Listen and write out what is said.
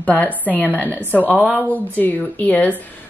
But salmon. So all I will do is